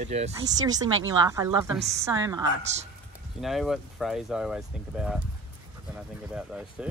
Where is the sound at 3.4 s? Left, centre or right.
Centre.